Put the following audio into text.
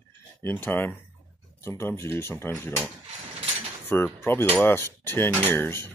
in time. Sometimes you do, sometimes you don't. For probably the last 10 years,